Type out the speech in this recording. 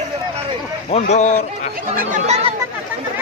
Mundur.